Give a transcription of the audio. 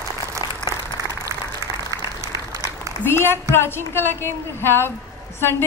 We at Prachin Kala Kendra have Sunday